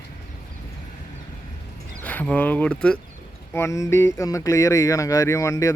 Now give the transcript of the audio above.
അപ്പോൾ കൊടുത്ത് വണ്ടി ഒന്ന് ക്ലിയർ ചെയ്യണം. കാര്യം വണ്ടി.